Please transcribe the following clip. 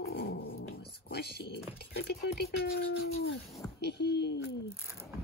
Oh, squishy. Tickle, tickle, tickle. Hee hee.